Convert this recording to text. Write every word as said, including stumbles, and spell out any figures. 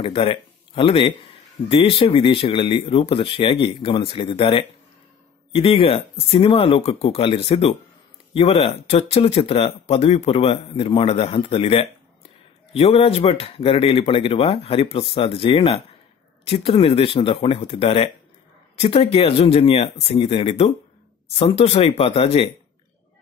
ಮಾಡಿದ್ದಾರೆ. ಅಲ್ಲದೆ ದೇಶ ವಿದೇಶಗಳಲ್ಲಿ ರೂಪದರ್ಶಿಯಾಗಿ ಗಮನ ಸೆಳೆದಿದ್ದಾರೆ. ಇದೀಗ ಸಿನಿಮಾ ಲೋಕಕ್ಕೂ ಕಾಲಿರಿಸಿದ್ದು, ಇವರ ಚೊಚ್ಚಲು ಚಿತ್ರ ಪದವಿ ಪೂರ್ವ ನಿರ್ಮಾಣದ ಹಂತದಲ್ಲಿದೆ. ಯೋಗರಾಜ್ ಭಟ್ ಗರಡಿಯಲ್ಲಿ ಪಳಗಿರುವ ಹರಿಪ್ರಸಾದ್ ಜಯಣ್ಣ ಚಿತ್ರ ನಿರ್ದೇಶನದ ಹೊಣೆ ಹೊತ್ತಿದ್ದಾರೆ. ಚಿತ್ರಕ್ಕೆ ಅರ್ಜುನ್ ಜನ್ಯ ಸಂಗೀತ ನೀಡಿದ್ದು, ಸಂತೋಷ್ ರೈ ಪಾತಾಜೆ.